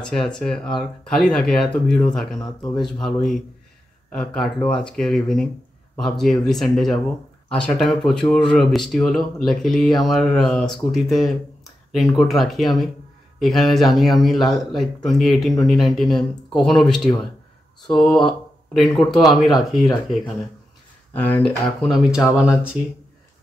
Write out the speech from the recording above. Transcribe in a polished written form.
আছে আর খালি থাকে, এত ভিড়ও থাকে না, তো বেশ ভালোই কাটলো আজকের ইভিনিং। ভাবছি এভরি সানডে যাব। আসার টাইমে প্রচুর বৃষ্টি হলো, লাকিলি আমার স্কুটিতে রেনকোট রাখি আমি। এখানে জানি আমি লাইক 2018 2019-এ কখনও বৃষ্টি হয়, সো রেনকোট তো আমি রাখিই রাখি এখানে। অ্যান্ড এখন আমি চা বানাচ্ছি।